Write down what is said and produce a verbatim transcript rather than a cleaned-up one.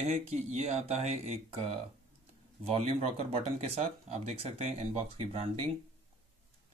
है कि ये आता है एक volume rocker button के साथ। आप देख सकते हैं एनबॉक्स की ब्रांडिंग।